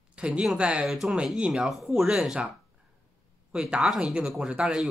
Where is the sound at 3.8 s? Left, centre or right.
Centre.